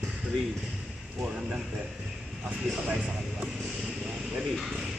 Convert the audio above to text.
3, 4, hanggang 10. Tapos lipat tayo sa kaliwa. Ready?